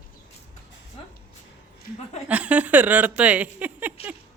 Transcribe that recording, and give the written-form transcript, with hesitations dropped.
रडतोय.